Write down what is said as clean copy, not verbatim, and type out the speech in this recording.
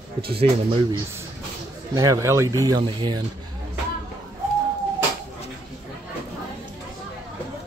What you see in the movies. And they have LED on the end.